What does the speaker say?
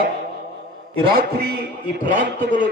ఈ రాత్రి ఈ ప్రాంతములో.